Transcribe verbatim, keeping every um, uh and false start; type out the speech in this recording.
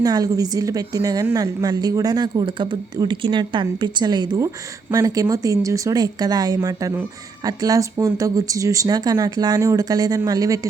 నాలుగు విజిల్లు పెట్టినా కానీ మళ్ళీ కూడా నాకు ఉడక ఉడికినట్టు అనిపించలేదు. మనకేమో తిని చూసుడు ఎక్కదాయే మటను. అట్లా స్పూన్తో గుచ్చి చూసినా కానీ అట్లా అని ఉడకలేదని మళ్ళీ పెట్టిన.